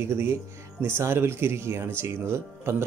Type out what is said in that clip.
പ്രത്യേകതയെ നിസ്സാരവൽക്കരിക്കുകയാണ് ചെയ്യുന്നത്.